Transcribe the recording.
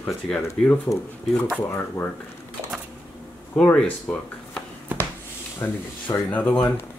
Put together. Beautiful, beautiful artwork. Glorious book. Let me show you another one.